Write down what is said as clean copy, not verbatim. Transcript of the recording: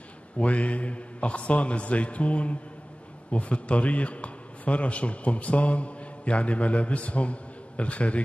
وأغصان الزيتون، وفي الطريق فرشوا القمصان، يعني ملابسهم الخارجية.